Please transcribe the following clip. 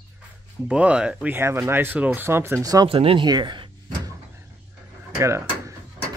But we have a nice little something something in here. I gotta.